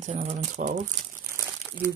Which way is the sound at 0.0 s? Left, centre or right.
Right.